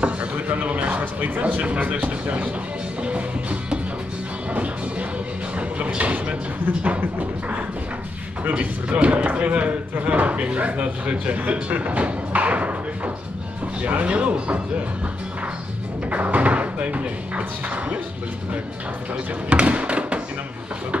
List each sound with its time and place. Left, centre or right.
0.0 s speech: right
3.0 s music: right
5.6 s music: right
7.0 s speech: right
16.1 s speech: right
19.5 s a sound: right